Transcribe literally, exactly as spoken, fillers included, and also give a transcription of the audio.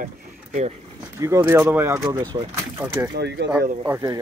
Here, you go the other way, I'll go this way. Okay. No, you go the other way. Okay.